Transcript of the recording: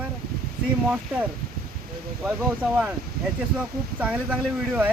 Sea monster वैभव चव्हाण याचे सुद्धा खूप चांगले चांगले व्हिडिओ आहे.